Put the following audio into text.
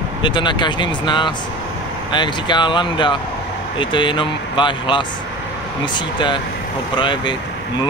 Je to na každém z nás. A jak říká Landa, je to jenom váš hlas. Musíte ho projevit, mluvit.